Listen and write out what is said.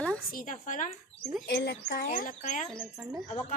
సీతాఫలం, ఇది ఏలక్కాయ, ఏలక్కాయ, పండు.